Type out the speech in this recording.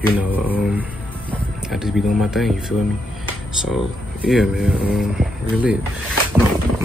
You know, I just be doing my thing, you feel me? So, yeah, man, real lit. No.